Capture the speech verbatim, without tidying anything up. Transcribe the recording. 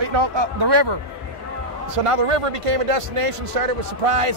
You know, uh, the river. So now the river became a destination, started with Surprise.